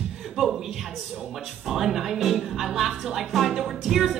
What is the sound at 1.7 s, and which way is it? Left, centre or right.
A woman's voice, centre.